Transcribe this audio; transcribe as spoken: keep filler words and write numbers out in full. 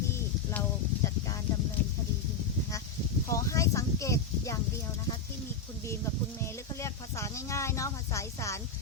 ที่เราจัดการดำเนินคดีอยู่นะคะ ขอให้สังเกตอย่างเดียวนะคะ ที่มีคุณบีมกับคุณเมย์หรือเขาเรียกภาษาง่ายๆเนาะภาษาอีสาน